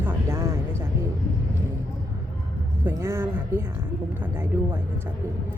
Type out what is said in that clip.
ถอดได้นะจ๊ะพี่ สวยงามค่ะพี่หาคุ้มถอดได้ด้วยนะจ๊ะพี่